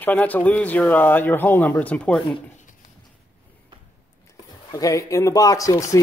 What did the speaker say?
Try not to lose your hull number, it's important. Okay, in the box you'll see